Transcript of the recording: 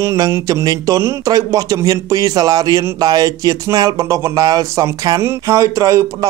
និងជំនាញទន់ត្រូវបោះជំហានពីសាលារៀនដែលជាថ្នាលបណ្ដុះបណ្ដាលសំខាន់ហើយត្រូវផ្ដោ